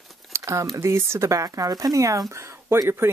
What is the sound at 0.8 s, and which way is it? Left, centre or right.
Speech, right.